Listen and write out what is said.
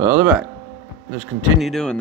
Well, they're back. Let's continue doing